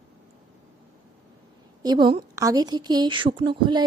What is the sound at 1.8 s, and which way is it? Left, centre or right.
A woman's voice, centre.